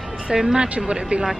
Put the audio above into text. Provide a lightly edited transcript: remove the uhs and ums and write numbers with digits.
So imagine what it would be like.